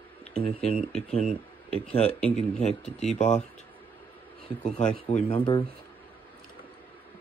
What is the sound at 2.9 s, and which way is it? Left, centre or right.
Speech, left.